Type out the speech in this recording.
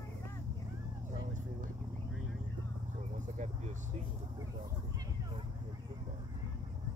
Townsville. So once I got to be a senior, the football team, we played football.